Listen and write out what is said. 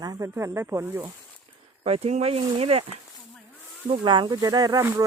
นะเพื่อนๆได้ผลอยู่ ปล่อยทิ้งไว้อย่างนี้แหละ ลูกหลานก็จะได้ร่ำรวย